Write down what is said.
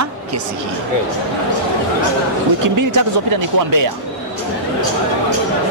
Kesi hii. Wiki mbili tatu zilizopita nilikuwa Mbeya.